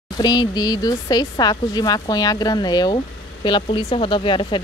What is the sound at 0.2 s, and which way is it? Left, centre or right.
Speech, centre.